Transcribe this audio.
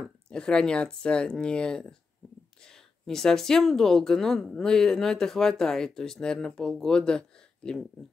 Хранятся не совсем долго, но это хватает. То есть, наверное, полгода.